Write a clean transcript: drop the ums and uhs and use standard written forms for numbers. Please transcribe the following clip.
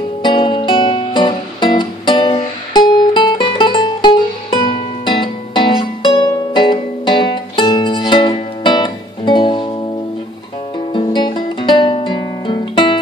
(no speech)